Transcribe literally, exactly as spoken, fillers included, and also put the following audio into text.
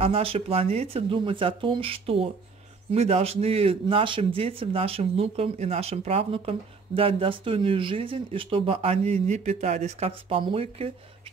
О нашей планете, думать о том, что мы должны нашим детям, нашим внукам и нашим правнукам дать достойную жизнь, и чтобы они не питались как с помойки.